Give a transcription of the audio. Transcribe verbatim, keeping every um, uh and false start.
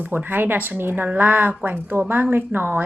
ผลให้ดัชนีดอลลาร์แกว่งตัวบ้างเล็กน้อย